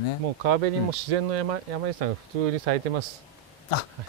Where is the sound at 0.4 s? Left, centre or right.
Right.